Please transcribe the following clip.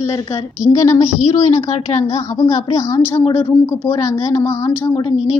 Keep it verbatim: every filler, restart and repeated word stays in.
இருக்காரு. இங்க நம்ம ஹீரோயினை காட்டுறாங்க. அவங்க அப்படியே ஹான்சாங்கோட ரூமுக்கு போறாங்க. நம்ம ஹான்சாங்கோட நினைவு.